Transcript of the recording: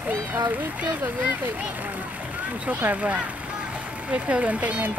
Retail doesn't take that one. You so clever ah. Retail don't take.